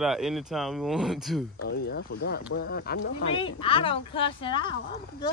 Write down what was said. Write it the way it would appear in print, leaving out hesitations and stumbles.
Out anytime you want to. Oh yeah, I forgot, but I know how. Me, I don't cuss at all. I'm good.